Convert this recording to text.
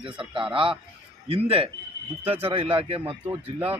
ಸರ್ಕಾರ ಹಿಂದೆ ಗುಪ್ತಚರ ಇಲಾಖೆ ಮತ್ತು ಜಿಲ್ಲಾ.